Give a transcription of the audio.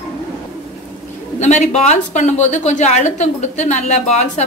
இந்த மாதிரி பால்ஸ் பண்ணும்போது கொஞ்சம் அழுத்தம் கொடுத்து நல்லா பால்ஸாக.